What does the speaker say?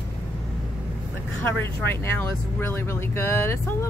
The coverage right now is really, really good. It's a little